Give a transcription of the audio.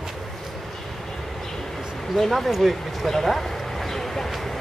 Noi nu avem voie cu bicicleta, da?